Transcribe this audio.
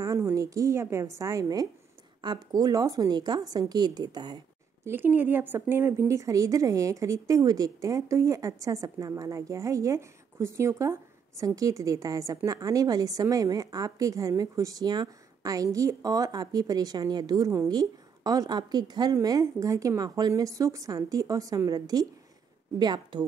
होने की या व्यवसाय में आपको लॉस होने का संकेत देता है। लेकिन यदि आप सपने में भिंडी खरीद रहे हैं, खरीदते हुए देखते हैं, तो ये अच्छा सपना माना गया है। यह खुशियों का संकेत देता है सपना। आने वाले समय में आपके घर में खुशियाँ आएंगी और आपकी परेशानियाँ दूर होंगी और आपके घर में, घर के माहौल में सुख, शांति और समृद्धि व्याप्त होगी।